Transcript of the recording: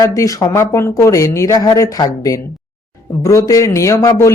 সমাপন করে নিরাহারে থাকবেন। ব্রতের নিয়মাবলী।